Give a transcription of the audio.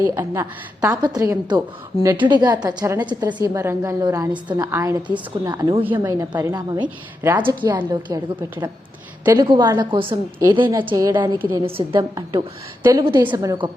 అన్న తాపత్రయంతో నటుడిగా చలనచిత్రసీమ రంగంలో రాణిస్తున్న ఆయన తీసుకున్న అనూహ్యమైన పరిణామమే రాజకీయాల్లోకి అడుగుపెట్టడం. తెలుగు వాళ్ల కోసం ఏదైనా చేయడానికి నేను సిద్ధం అంటూ తెలుగుదేశం అని ఒక